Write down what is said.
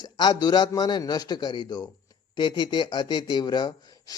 આ દુરાત્માને નષ્ટ કરી દો. તેથી તે અતિ તીવ્ર.